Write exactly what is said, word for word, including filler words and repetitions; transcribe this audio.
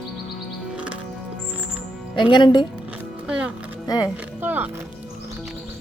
എങ്ങനുണ്ട്? കൊള്ളാം. ഏ. കൊള്ളാം.